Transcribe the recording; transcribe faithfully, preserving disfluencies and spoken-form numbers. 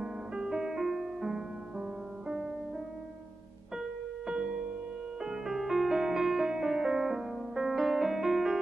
(no speech)